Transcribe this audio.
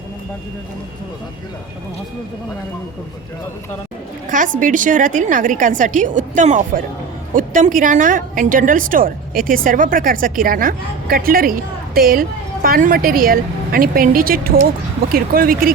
बाकी त्याच्यामध्ये थोडंसं आपण हॉस्पिटलचं पण मॅनेजमेंट करू शकतो. खास बीड शहरातील नागरिकांसाठी उत्तम ऑफर. उत्तम किराणा and general store येथे सर्व प्रकारचा किराणा, कटलरी, तेल, पान मटेरियल आणि पेंडीचे ठोक व किरकोळ विक्री.